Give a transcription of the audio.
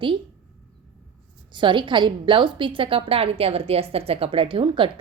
खाली ब्लाऊज पीसचा कपडा आणि त्यावरती अस्तरचा कपडा ठेवून कट.